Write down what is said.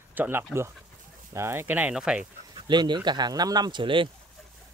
Chọn lọc được. Đấy, cái này nó phải lên đến cả hàng 5 năm trở lên.